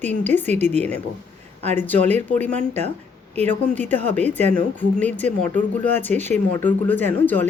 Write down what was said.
3টে সিটি দিয়ে নেব। আর জলের পরিমাণটা এরকম দিতে হবে যেন ঘুগনির যে মটরগুলো আছে সেই মটরগুলো যেন জলে।